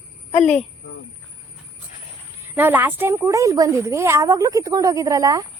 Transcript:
ಅಲ್ಲಿ. ನಾವು last time ಕೂಡ ಇಲ್ಲಿ ಬಂದಿದ್ವಿ, ಆವಾಗ್ಲೂ ಕಿತ್ಕೊಂಡು ಹೋಗಿದ್ರಲ್ಲ.